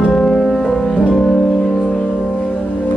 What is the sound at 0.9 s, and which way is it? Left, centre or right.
Music, left.